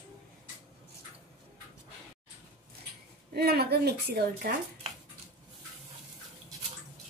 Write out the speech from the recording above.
നമുക്ക് മിക്സ് ചെയ്ത് കൊടുക്കാം.